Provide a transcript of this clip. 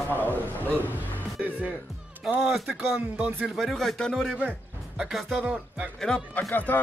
A la orden, salud. Dice, no, este con don Silverio Gaitán Uribe. Acá está.